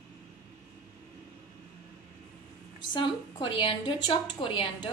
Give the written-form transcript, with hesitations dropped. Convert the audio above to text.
Some coriander, chopped coriander.